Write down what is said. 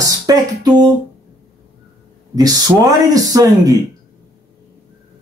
Aspecto de suor e de sangue.